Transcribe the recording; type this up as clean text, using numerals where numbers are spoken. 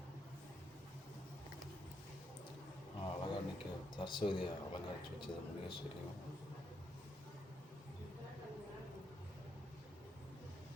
அழகாக நிற்க சரஸ்வதியை அலங்கரித்து வச்சது முனீஸ்வரியும்.